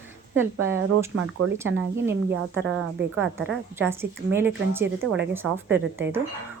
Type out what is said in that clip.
ಸ್ವಲ್ಪ ರೋಸ್ಟ್ ಮಾಡ್ಕೊಳ್ಳಿ ಚೆನ್ನಾಗಿ. ನಿಮ್ಗೆ ಯಾವ ಥರ ಬೇಕೋ ಆ ಥರ. ಜಾಸ್ತಿ ಮೇಲೆ ಕ್ರಂಚಿ ಇರುತ್ತೆ, ಒಳಗೆ ಸಾಫ್ಟ್ ಇರುತ್ತೆ ಇದು.